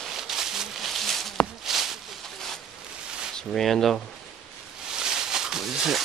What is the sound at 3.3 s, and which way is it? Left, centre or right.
Speech, centre.